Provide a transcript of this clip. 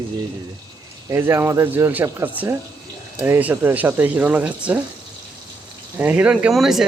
জি জি জি এই যে আমাদের জুয়েল সাহেব খাচ্ছে, এই সাথে সাথে হিরণও খাচ্ছে। হ্যাঁ, হিরণ কেমন হয়েছে?